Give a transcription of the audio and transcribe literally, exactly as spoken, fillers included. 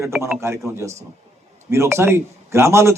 మనం కార్యక్రమం చేస్తున్నాం. మీరు ఒకసారి గ్రామాల్లో.